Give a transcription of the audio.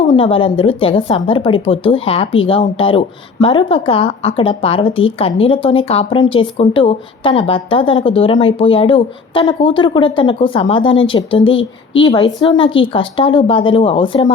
ఉన్న వాళ్ళందరూ తెగ సంబరపడిపోతూ హ్యాపీగా ఉంటారు. మరోపక్క అక్కడ పార్వతి కన్నీళ్ళతోనే కాపురం చేసుకుంటూ తన భర్త తనకు దూరం అయిపోయాడు, తన కూతురు కూడా తనకు సమాధానం చెప్తుంది. ఈ వయసులో నాకు ఈ కష్టాలు బాధలు అవసరమా?